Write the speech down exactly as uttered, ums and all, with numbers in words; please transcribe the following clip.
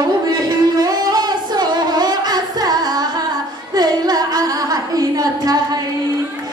Ubixiyo soo casaa daylacahayna tahay.